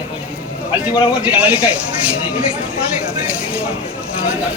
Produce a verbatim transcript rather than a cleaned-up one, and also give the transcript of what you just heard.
खालची वरची झाली काय?